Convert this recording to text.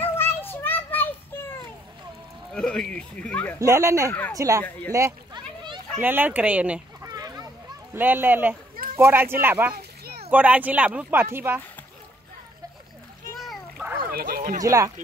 လဲလဲန့ၣ် ကလါ လဲ လဲလဲကရဲန့ၣ် လဲလဲလဲ ကိးဒၣ်ကလါဘၣ် ကိးဒၣ်ကလါ ဘၣ်ထံဘၣ် ကလါ။